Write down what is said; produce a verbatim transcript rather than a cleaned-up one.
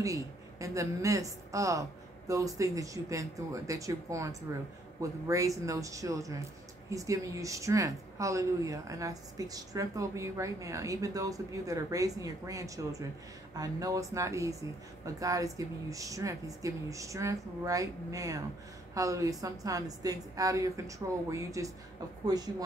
In the midst of those things that you've been through, that you're going through with raising those children. He's giving you strength. Hallelujah. And I speak strength over you right now. Even those of you that are raising your grandchildren. I know it's not easy, but God is giving you strength. He's giving you strength right now. Hallelujah. Sometimes it's things out of your control where you just, of course, you want